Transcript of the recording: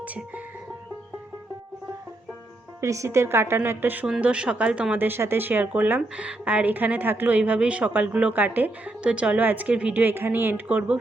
ঋষিতের কাটানো একটা সুন্দর সকাল তোমাদের সাথে শেয়ার করলাম। আর এখানে থাকলেও এইভাবেই সকালগুলো কাটে। তো চলো আজকের ভিডিও এখানেই এন্ড করব।